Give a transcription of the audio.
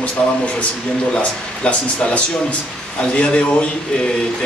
Estábamos recibiendo las instalaciones. Al día de hoy.